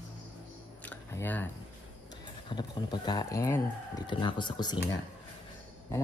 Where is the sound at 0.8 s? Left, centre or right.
Centre.